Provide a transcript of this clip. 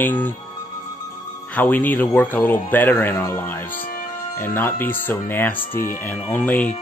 How we need to work a little better in our lives and not be so nasty and only